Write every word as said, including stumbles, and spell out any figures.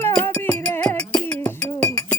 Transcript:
হবি রে কিসুম।